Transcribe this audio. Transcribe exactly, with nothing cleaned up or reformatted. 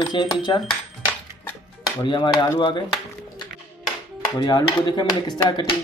मिर्चें तीन चार, और ये हमारे आलू आ गए। और ये आलू को देखें मैंने किस तरह कटिंग।